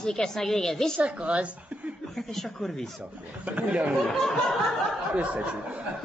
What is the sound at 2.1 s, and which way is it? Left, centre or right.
Speech, centre.